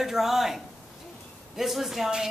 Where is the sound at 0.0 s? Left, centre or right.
Centre.